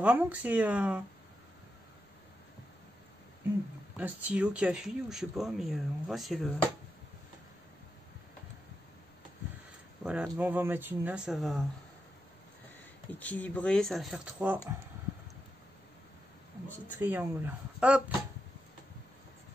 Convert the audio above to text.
Vraiment que c'est un stylo qui a fui ou je sais pas, mais on voit c'est le... Voilà, bon, on va mettre une là, ça va équilibrer, ça va faire 3. Un petit triangle. Hop.